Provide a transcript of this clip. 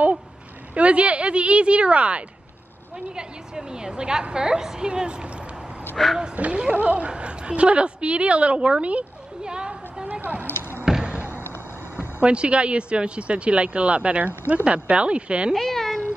Is he easy to ride? When you get used to him, he is. Like at first, he was a little speedy, a little Little speedy, a little wormy. Yeah, but then I got used to him. When she got used to him, she said she liked it a lot better. Look at that belly, Finn. And